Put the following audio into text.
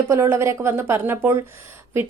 പോലുള്ളവരൊക്കെ വന്ന് പറഞ്ഞപ്പോൾ.